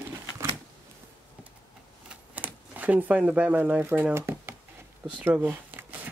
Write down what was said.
Couldn't find the Batman knife right now. The struggle.